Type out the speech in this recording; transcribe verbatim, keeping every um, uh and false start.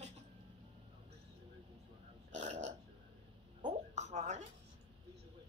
Okay.